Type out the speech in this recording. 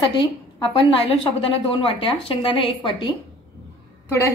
साठी आपण नायलॉन साबुदाणा 2 वाट्या, शेंगदाणे 1 वाटी, थोड्या.